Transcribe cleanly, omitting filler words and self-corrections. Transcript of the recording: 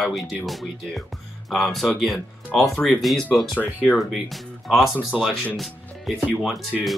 We Do What We Do. So again, all three of these books right here would be awesome selections if you want to.